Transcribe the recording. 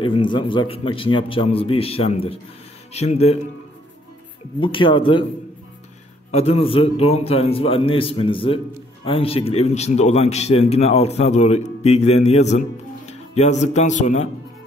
Evinizden uzak tutmak için yapacağımız bir işlemdir. Şimdi bu kağıdı adınızı, doğum tarihinizi ve anne isminizi, aynı şekilde evin içinde olan kişilerin yine altına doğru bilgilerini yazın. Yazdıktan sonra